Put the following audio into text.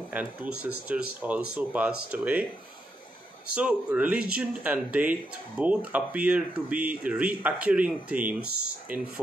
and two sisters also passed away. So religion and death both appear to be reoccurring themes in